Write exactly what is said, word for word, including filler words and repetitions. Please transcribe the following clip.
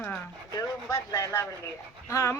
हा. रूम बदलायला लागली. हा.